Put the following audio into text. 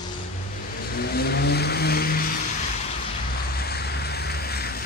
(no speech)